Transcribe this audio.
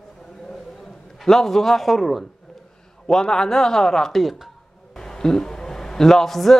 Lafzuha hurrun ve ma'naha raqiq. Lafzı.